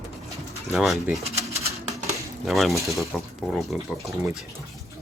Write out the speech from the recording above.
Давай, йди. Давай ми тебе попробуємо покормити.